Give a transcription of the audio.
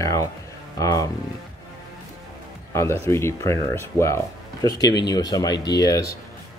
Now on the 3D printer as well. Just giving you some ideas.